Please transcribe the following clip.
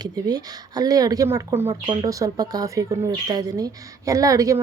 ಅಲ್ಲಿ ಅಡುಗೆ ಮಾಡ್ಕೊಂಡು ಮಾಡಿಕೊಂಡು ಸ್ವಲ್ಪ ಕಾಫಿಗೂ ಇಡ್ತಾಯಿದ್ದೀನಿ. ಎಲ್ಲ ಅಡುಗೆ.